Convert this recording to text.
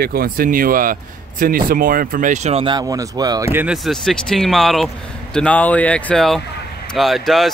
Vehicle and send you some more information on that one as well. Again, this is a 16 model Denali XL. It does